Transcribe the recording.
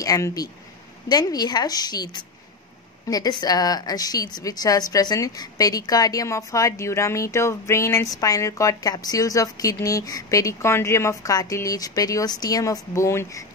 Then we have sheaths. That is sheaths which are present in pericardium of heart, dura mater of brain and spinal cord, capsules of kidney, perichondrium of cartilage, periosteum of bone,